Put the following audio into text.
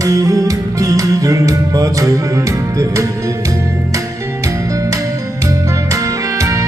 비를 맞을 때.